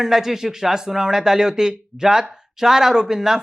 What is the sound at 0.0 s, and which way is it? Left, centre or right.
Speech, centre.